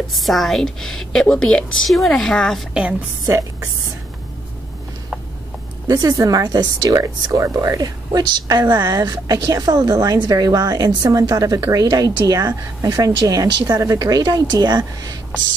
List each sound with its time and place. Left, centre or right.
0.1 s speech: centre
2.7 s a woman's voice: centre
3.3 s speech: right
5.9 s speech: right
14.2 s speech: right